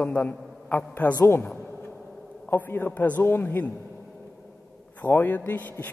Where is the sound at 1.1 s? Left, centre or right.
Left.